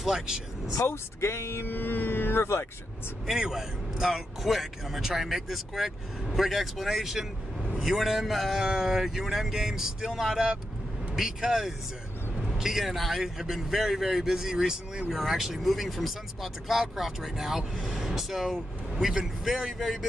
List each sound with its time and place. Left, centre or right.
0.0 s a man's voice: centre
0.8 s speech: left
3.3 s speech: centre
8.6 s a man's voice: centre